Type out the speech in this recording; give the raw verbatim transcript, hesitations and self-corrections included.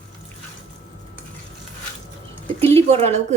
கிள்ளி போடுற அளவுக்கு.